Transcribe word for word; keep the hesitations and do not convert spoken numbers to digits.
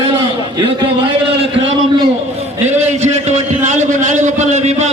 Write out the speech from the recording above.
ఈ యొక్క వాయురాల గ్రామంలో నిర్వహించినటువంటి నాలుగు నాలుగు పళ్ళ విభాగం.